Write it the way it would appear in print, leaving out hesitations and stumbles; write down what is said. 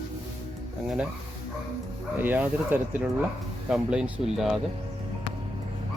അങ്ങനെ യാതൊരു തരത്തിലുള്ള കംപ്ലൈൻസും ഇല്ലാതെ.